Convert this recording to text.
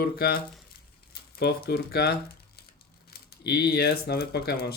Powtórka, powtórka i jest nowy Pokémon.